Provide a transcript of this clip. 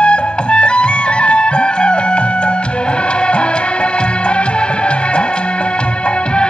(no speech)